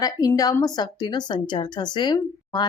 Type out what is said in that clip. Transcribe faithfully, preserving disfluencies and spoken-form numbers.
ઈંડાઓમાં શક્તિનો સંચાર થશે.